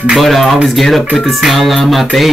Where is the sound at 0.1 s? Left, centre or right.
Centre.